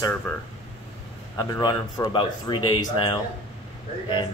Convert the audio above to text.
Server. I've been running for about 3 days now, and